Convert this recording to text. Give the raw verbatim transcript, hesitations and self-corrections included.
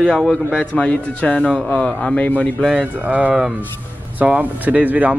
Y'all, welcome back to my YouTube channel. Uh, I'm A Money Blends. Um, so I'm, today's video, I'm